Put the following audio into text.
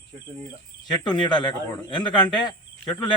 చెట్టు నీడ లేకపోవడం. ఎందుకంటే చెట్లు.